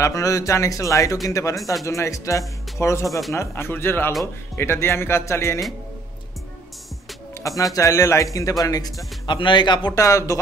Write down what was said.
আপনারা যদি চান এক্সট্রা লাইটও কিনতে পারেন, তার জন্য এক্সট্রা খরচ হবে আপনার। সূর্যের আলো, এটা দিয়ে আমি কাজ চালিয়ে নিই। আপনারা চাইলে লাইট কিনতে পারেন এক্সট্রা। আপনারা এই কাপড়টা দোকান